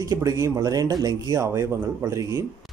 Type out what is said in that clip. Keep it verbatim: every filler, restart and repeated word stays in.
ക്കപ്പെടുകയും വളരേണ്ട ലൈംഗിക അവയവങ്ങൾ വളരുകയും.